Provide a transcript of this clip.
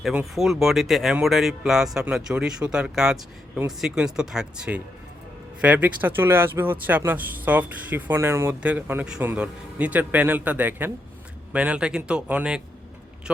এবং ফুল বডিতে embroidery plus আপনার জরি সুতার কাজ এবং সিকোয়েন্স তো থাকছেই। ফ্যাব্রিক্সটা চলে আসবে হচ্ছে আপনার সফট শিফনের মধ্যে, অনেক সুন্দর। নিচের প্যানেলটা দেখেন, প্যানেলটা কিন্তু অনেক।